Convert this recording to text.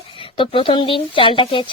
তো প্রথম দিন চালটাকে।